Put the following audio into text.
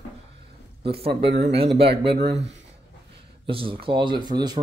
The front bedroom and the back bedroom. This is a closet for this room.